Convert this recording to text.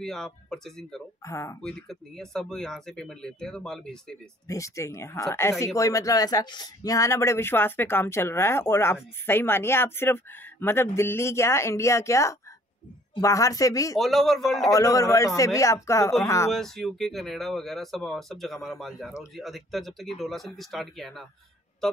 भी आप परचेजिंग करो, हाँ, कोई दिक्कत नहीं है, सब यहाँ से पेमेंट लेते हैं तो माल भेजते ही भेजते ही हैं। हाँ, ऐसी कोई मतलब ऐसा यहाँ ना बड़े विश्वास पे काम चल रहा है। और आप सही मानिए, आप सिर्फ मतलब दिल्ली क्या, इंडिया क्या, बाहर से भी, all over world से भी आपका, हाँ। यूएस, यूके, कनाडा वगैरह सब जगह हमारा माल जा रहा है। और अधिकतर जब तक ये डोला सिल्क स्टार्ट किया है ना, तब।